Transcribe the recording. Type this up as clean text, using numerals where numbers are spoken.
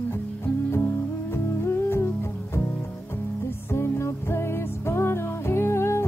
This ain't no place for no hero.